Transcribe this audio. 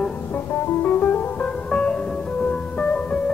(no speech)